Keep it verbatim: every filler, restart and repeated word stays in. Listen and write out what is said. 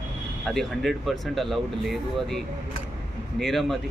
అది hundred percent allowed లేదు, అది నేరం అది.